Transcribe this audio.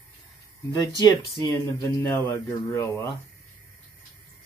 The Gypsy and the Vanilla Gorilla.